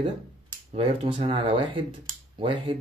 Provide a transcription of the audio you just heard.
كده، غيرته مثلا على 1 1.